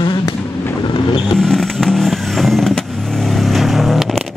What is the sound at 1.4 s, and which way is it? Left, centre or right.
Vehicle, centre.